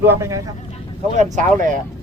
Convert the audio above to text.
ดวงเป็นไงครับ เขาเอิ้นสาวแหล่